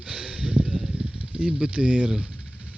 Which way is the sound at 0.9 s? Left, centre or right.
Right.